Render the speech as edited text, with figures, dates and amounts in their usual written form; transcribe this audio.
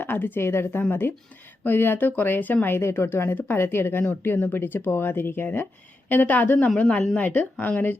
അത് ചെയ്തെടുത്താൽ മതി. ഇതിനകത്ത് കുറേശ്ശെ മൈദ ഇട്ട് കൊടുത്ത് വേണം ഇത് പരത്തിയെടുക്കാൻ, ഒട്ടിയൊന്നും പിടിച്ച് പോകാതിരിക്കാൻ. എന്നിട്ട് അത് നമ്മൾ നന്നായിട്ട് അങ്ങനെ.